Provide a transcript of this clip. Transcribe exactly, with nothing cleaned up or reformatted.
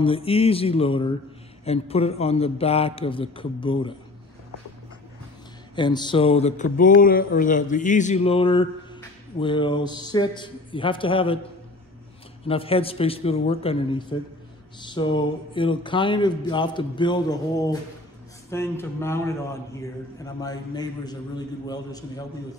The EasyLoader and put it on the back of the Kubota. And so the Kubota, or the, the EasyLoader will sit, you have to have it enough headspace to be able to work underneath it. So it'll kind of, I'll have to build a whole thing to mount it on here. And my neighbor's a really good welder, is gonna help me with